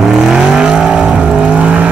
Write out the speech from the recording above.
(no speech)